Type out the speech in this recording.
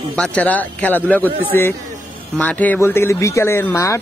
বাচ্চারা খেলাধুলা করতেছে মাঠে, বলতে গেলে বিকালের মাঠ।